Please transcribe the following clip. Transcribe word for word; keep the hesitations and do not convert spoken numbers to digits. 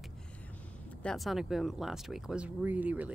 That sonic boom last week was really, really